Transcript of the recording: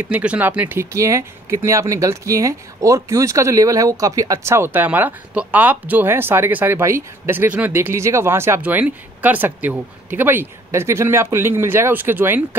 कितने क्वेश्चन आपने ठीक किए हैं, कितने आपने गलत किए हैं, और क्यूज का जो लेवल है वो काफ़ी अच्छा होता है हमारा। तो आप जो है सारे के सारे भाई डिस्क्रिप्शन में देख लीजिएगा, वहाँ से आप ज्वाइन कर सकते हो। ठीक है भाई, डिस्क्रिप्शन में आपको लिंक मिल जाएगा, उसके ज्वाइन।